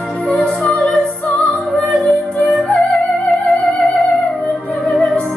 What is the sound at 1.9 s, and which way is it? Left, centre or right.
Music, centre.